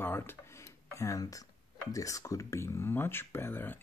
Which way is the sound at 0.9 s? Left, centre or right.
Left.